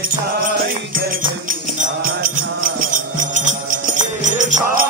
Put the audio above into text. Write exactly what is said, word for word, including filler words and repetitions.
Sai Jagannatha.